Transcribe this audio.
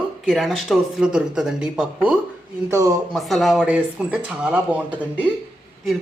కిరాణా స్టోర్స్లో దొరుకుతుందండి ఈ పప్పు. దీంతో మసాలా వడ వేసుకుంటే చాలా బాగుంటుందండి. దీని.